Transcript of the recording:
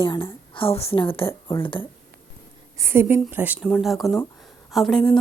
ആണ് ഹൗസിനകത്ത് ഉള്ളത്. സിബിൻ പ്രശ്നമുണ്ടാക്കുന്നു. അവിടെ നിന്ന്.